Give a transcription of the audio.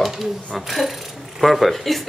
Perfect.